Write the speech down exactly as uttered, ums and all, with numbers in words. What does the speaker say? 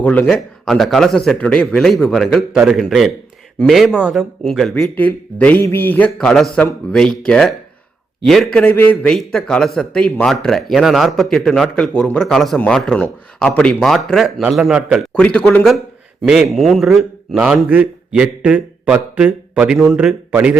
கொள்ளுங்க. அந்த கலச செட்டினுடைய விலை விவரங்கள் தருகின்றேன். மே மாதம் உங்கள் வீட்டில் தெய்வீக கலசம் வைக்க, ஏற்கனவே வைத்த கலசத்தை மாற்ற, ஏன்னா நாற்பத்தி எட்டு நாட்களுக்கு ஒரு முறை கலசம் மாற்றணும். அப்படி மாற்ற நல்ல நாட்கள் குறித்துக் கொள்ளுங்கள். மே மூன்று, நான்கு, எட்டு, பத்து, பதினொன்று, பனிரெண்டு.